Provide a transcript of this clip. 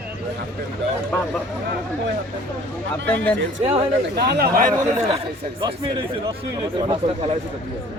10 minute হয়েছে, 10 minute হয়েছে।